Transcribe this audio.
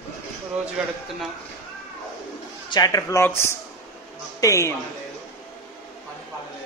రోజు గడుపుతున్న chatter blogs team.